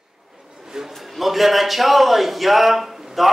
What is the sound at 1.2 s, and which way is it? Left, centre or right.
A man's voice, centre.